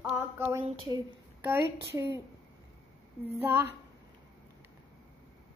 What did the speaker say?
Are going to go to the.